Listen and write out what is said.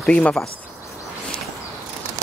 Doe je maar vast.